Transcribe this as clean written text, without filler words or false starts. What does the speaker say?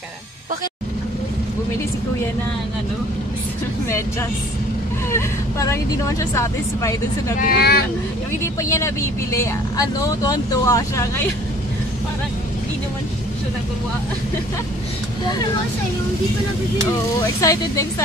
Bumili si kuya ng ano, medyas. Parang hindi naman siya satisfied dun sa nabili niya. Yung hindi pa niya nabibili, ano, tuwan-tuwa siya. Ngayon, parang hindi naman siya natuwa. Tuwa sa'yo, hindi pa nabibili. Oo, excited na excited.